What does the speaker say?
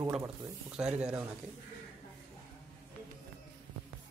కూడా పడుతుంది ఒక శారీ తయారవడానికి.